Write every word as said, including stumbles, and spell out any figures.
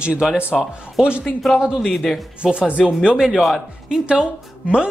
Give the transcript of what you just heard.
Olha só, hoje tem prova do líder, vou fazer o meu melhor. Então, manda.